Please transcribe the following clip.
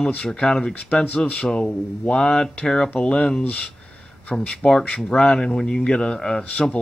Helmets are kind of expensive, so why tear up a lens from sparks from grinding when you can get a simple